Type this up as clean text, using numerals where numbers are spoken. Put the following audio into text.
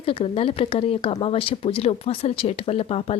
గ్రంథాల ప్రకారం ఈ యొక్క అమావాస్య పూజలు ఉపవాసాలు చేయటం వల్ల పాపాలు